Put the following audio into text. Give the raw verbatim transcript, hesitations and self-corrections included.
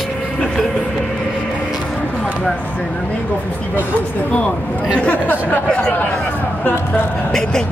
Put my glasses in. I may go from Steve Urkel to Stefan. Bang, bang.